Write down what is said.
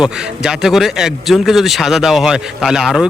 যাতে করে একজনকে যদি সাজা দেওয়া হয় তাহলে আরও।